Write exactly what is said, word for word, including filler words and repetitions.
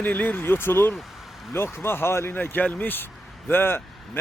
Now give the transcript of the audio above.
Yenilir, yutulur, lokma haline gelmiş ve.